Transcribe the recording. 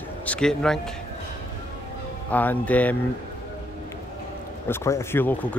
Skating rink, and there's quite a few local